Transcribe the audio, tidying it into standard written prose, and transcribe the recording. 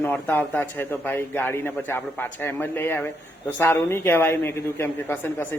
નોરતા આવતા છે, તો ભાઈ ગાડીને પછી આપણે પાછા એમ જ લઈ આવે તો સારું નહીં કહેવાય. મેં કીધું કેમ કે કશે ને કશે.